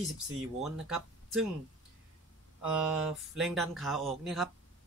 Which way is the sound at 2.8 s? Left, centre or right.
Centre.